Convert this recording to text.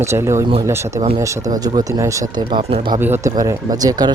চাইলে ওই মহিলার সাথে বা মেয়ের সাথে বা যুবতী নারীর সাথে বা আপনার ভাবি হতে পারে বা যে কারোর।